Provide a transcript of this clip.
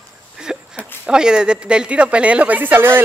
Oye, del tiro Penélope sí salió del